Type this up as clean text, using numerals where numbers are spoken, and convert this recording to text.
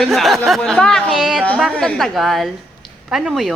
Bakit? Bakit ang tagal? Ano mo yun?